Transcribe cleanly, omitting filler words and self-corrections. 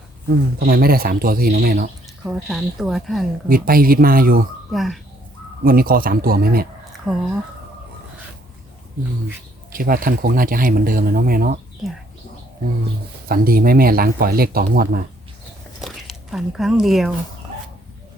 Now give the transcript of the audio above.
ทำไมไม่ได้สามตัวสักทีเนาะแม่เนาะ ขอสามตัวท่านก็ วิดไปวิดมาอยู่ จ้ะ วันนี้ขอสามตัวไหมแม่ ขอ คิดว่าท่านคงน่าจะให้เหมือนเดิมเลยเนาะแม่เนาะ จ้ะ ฝันดีไหมแม่หลังปล่อยเลขต่องวดมา ฝันครั้งเดียว